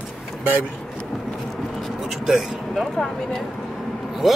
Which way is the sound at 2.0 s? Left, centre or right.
Centre.